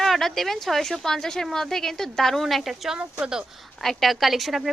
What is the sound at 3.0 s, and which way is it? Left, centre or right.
Speech, right.